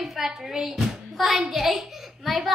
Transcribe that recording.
Factory. One day, my